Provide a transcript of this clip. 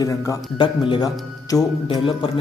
रंग का डक मिलेगा जो डेवलपर ने।